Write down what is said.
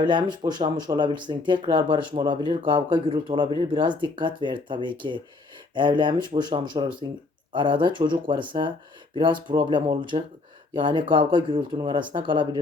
Evlenmiş, boşanmış olabilirsin. Tekrar barışma olabilir, kavga gürültü olabilir. Biraz dikkat ver tabii ki. Evlenmiş, boşanmış olabilirsin. Arada çocuk varsa biraz problem olacak. Yani kavga gürültünün arasında kalabilirsin.